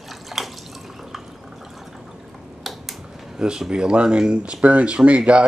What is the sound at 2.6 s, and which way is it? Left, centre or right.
Typing, centre.